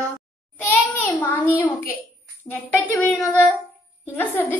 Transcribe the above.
തേങ്ങയും മാങ്ങയും ഒക്കെ ഞെട്ടറ്റ് വീഴുന്നത് നിങ്ങൾ ശ്രദ്ധിച്ചു?